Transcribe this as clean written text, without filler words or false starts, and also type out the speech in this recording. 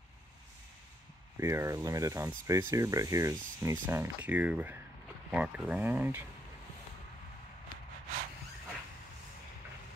We are limited on space here, but here's Nissan Cube walk around.